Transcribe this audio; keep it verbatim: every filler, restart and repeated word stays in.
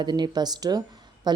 ಇದ್ದೀನಿ ಫಸ್ಟು.